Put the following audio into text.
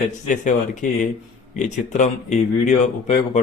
Search చేసేవారికి ఈ చిత్రం, ఈ వీడియో ఉపయోగపడుతుంది.